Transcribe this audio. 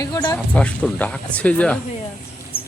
আকাশ তো ডাকছে যা।